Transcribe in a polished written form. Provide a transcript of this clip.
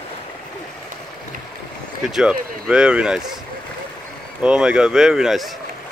Good job. Very nice. Oh my God, very nice.